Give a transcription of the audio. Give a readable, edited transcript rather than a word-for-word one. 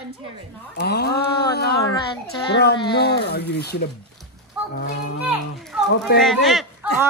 Oh, Nora and Terrence. From Nora. Ay, sila. Open it. Open it.